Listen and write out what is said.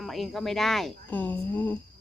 ำเองก็ไม่ได้ อ๋อ